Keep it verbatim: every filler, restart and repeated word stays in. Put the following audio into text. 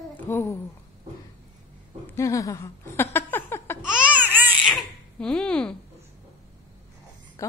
हो। हम्म।